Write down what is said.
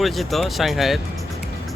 পরিচিত সাংহাইয়ের।